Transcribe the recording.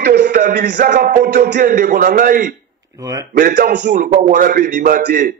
Tostabilizaka poto te, ndeko na ngai. Mais ntango mosusu lopango wana mpe ebima te.